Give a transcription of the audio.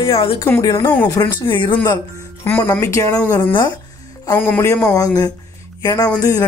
அதுக்கு முடியலைன்னா உங்கள் ஃப்ரெண்ட்ஸுங்க இருந்தால், ரொம்ப நம்பிக்கையானவங்க இருந்தால் அவங்க மூலியமாக வாங்க. ஏன்னா வந்து இதில்